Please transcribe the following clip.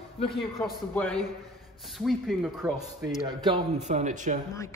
Looking across the way, sweeping across the garden furniture. My